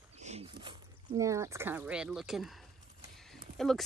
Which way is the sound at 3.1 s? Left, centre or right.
Centre.